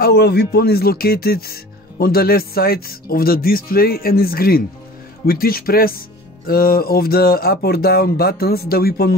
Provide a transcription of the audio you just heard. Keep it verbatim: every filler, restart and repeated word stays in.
Our weapon is located on the left side of the display and is green. With each press uh, of the up or down buttons, the weapon